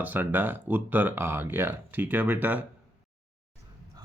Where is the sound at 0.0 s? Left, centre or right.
Right.